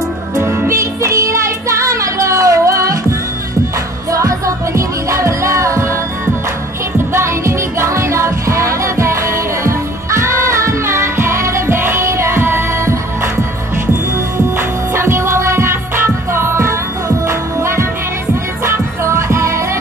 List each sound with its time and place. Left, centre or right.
0.4 s music: right
4.1 s music: right
7.2 s music: right
15.0 s music: right